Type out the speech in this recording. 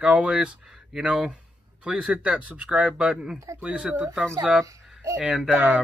Always, you know, please hit that subscribe button. Please hit the thumbs up. And